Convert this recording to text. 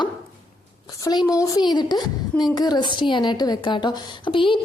Flame off ചെയ്തിട്ട് നിങ്ങൾക്ക് rest ചെയ്യാനായിട്ട് വെക്കാം കേട്ടോ. അപ്പോൾ ഈ